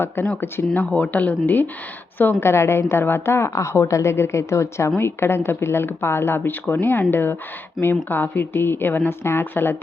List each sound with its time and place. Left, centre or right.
0.3 s a woman's voice: left
0.9 s a woman's voice: left
2.1 s a woman's voice: left
7.8 s speech: centre
8.1 s a woman's voice: left